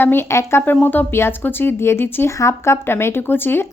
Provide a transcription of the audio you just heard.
আমি 1 কাপের মতো পেঁয়াজ কুচি দিয়ে দিচ্ছি, half cup tomato কুচি।